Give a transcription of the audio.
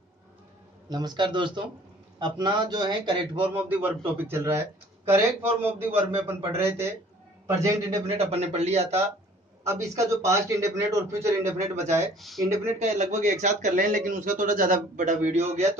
नमस्कार दोस्तों, अपना जो है correct form of the verb topic चल रहा है। Correct form of the verb में अपन पढ़ रहे थे प्रेजेंट इंडेफिनिट अपन ने पढ़ लिया था। अब इसका जो पास्ट इंडेफिनिट और फ्यूचर इंडेफिनिट बचा है, इंडेफिनिट का लगभग एक साथ कर लें, लेकिन उसका थोड़ा ज्यादा बड़ा वीडियो हो गया। तो।